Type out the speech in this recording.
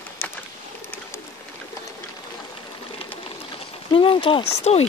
Milenka, stój!